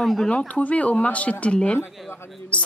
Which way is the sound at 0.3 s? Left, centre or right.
Left.